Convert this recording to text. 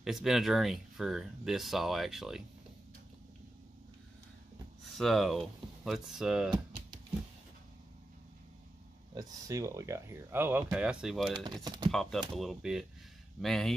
It's been a journey for this saw, actually. So let's see what we got here. Oh, okay, I see what it's popped up a little bit. Man, he